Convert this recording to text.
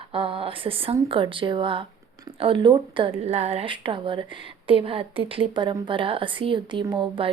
असं संकट जेव्हा लोटतं राष्ट्रावर, तेव्हा तिथली परंपरा अशी होती. मोअबाईट.